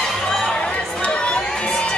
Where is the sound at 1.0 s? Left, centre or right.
Left.